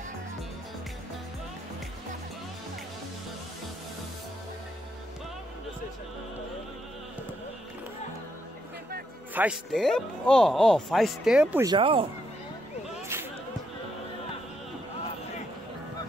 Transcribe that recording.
Faz tempo, ó, faz tempo já, ó.